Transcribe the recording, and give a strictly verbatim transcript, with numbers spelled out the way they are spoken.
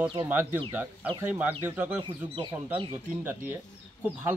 মাক দেউতাক আৰু সেই মাক দেউতাকৰে সুযোগ্য সন্তান যতীন তাঁতীয়ে খুব ভাল।